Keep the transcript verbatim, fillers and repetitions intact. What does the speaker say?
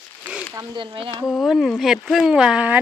จำเดือนไว้นะ คุณเห็ดผึ้งหวาน